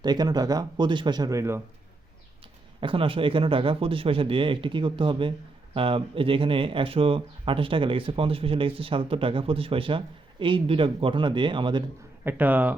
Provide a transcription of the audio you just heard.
তো 51 টাকা 25 পয়সা রইল। এখন আসো, 51 টাকা 25 পয়সা দিয়ে একটি কী করতে হবে? এই যে এখানে 128 টাকা লেগেছে, 50 পয়সা লেগেছে, 77 টাকা 25 পয়সা। এই দুইটা ঘটনা দিয়ে আমাদের একটা